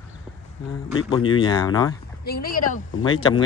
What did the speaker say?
Biết bao nhiêu nhà mà nói. Đi ra đường. Mấy trăm.